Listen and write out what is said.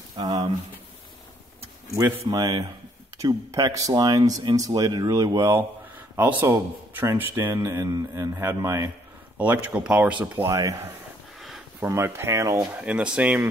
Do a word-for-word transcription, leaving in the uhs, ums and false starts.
Um, with my two PEX lines insulated really well. I also trenched in and, and had my electrical power supply for my panel in the same.